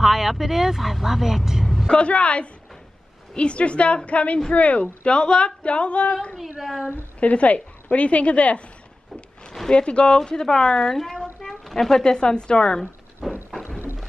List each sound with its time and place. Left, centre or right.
0.0 s a woman's voice: centre
1.9 s a woman's voice: left
7.2 s a woman's voice: left
9.7 s speech: left
13.2 s a sound: centre